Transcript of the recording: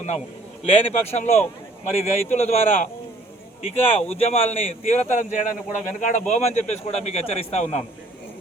ఉన్నాము. లేని పక్షంలో మరి రైతుల ద్వారా ఇక ఉద్యమాలని తీవ్రతరం చేయడానికి కూడా వెనకాడబోమని చెప్పేసి కూడా మీకు హెచ్చరిస్తా ఉన్నాము.